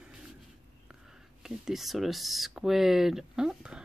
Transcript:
Get this sort of squared up.